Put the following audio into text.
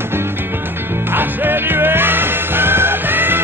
I said you ain't.